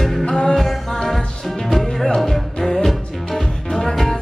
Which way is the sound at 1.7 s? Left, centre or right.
Centre.